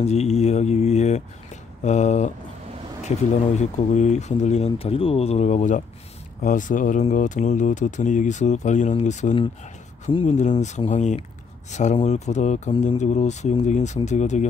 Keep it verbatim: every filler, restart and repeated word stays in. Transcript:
이해하기 위해 어, 캐필라노 협곡의 흔들리는 다리로 돌아가 보자. 아서 아론과 도널드 더튼이 여기서 발견한 것은 흥분되는 상황이 사람을 보다 감정적으로 수용적인 상태가 되게.